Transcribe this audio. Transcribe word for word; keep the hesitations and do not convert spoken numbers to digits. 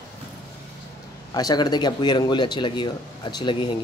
आशा करते हैं कि आपको ये रंगोली अच्छी लगी हो, अच्छी लगी होगी।